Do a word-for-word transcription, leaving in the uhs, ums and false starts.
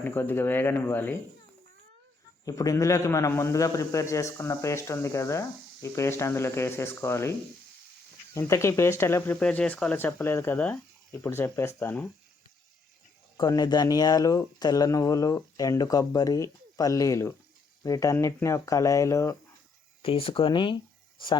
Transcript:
కొద్దిగా వేగనివ్వాలి. ఇప్పుడు ఇందులోకి మనం ముందుగా ప్రిపేర్ చేసుకున్న పేస్ట్ ఉంది కదా, ఈ పేస్ట్ అందులోకి వేసేసుకోవాలి. ఇంతకీ పేస్ట్ ఎలా ప్రిపేర్ చేసుకోవాలో చెప్పలేదు కదా, ఇప్పుడు చెప్పేస్తాను. కొన్ని ధనియాలు, తెల్ల నువ్వులు, ఎండు కొబ్బరి, పల్లీలు వీటన్నిటిని ఒక కళాయిలో తీసుకొని సన్న.